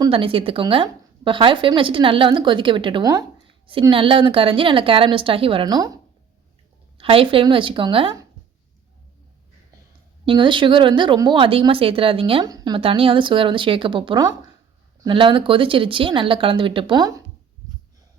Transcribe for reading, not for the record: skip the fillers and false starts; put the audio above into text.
தண்ணி சேர்த்துக்கோங்க. இப்போ ஹை ஃப்ளேமில் வச்சுட்டு நல்லா வந்து கொதிக்க விட்டுடுவோம். சரி, நல்லா வந்து கரைஞ்சி நல்லா கேரமலைஸ்ட் ஆகி வரணும். ஹை ஃப்ளேமில் வச்சுக்கோங்க. நீங்கள் வந்து சுகர் வந்து ரொம்பவும் அதிகமாக சேர்த்துறாதீங்க. நம்ம தனியாக வந்து சுகர் வந்து சேர்க்க போகிறோம். நல்லா வந்து கொதிச்சிருச்சு. நல்லா கலந்து விட்டுப்போம்.